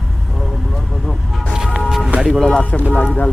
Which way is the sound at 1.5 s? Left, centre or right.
Centre.